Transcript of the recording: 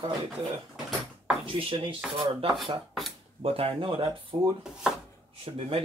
Call it a nutritionist or a doctor, but I know that food should be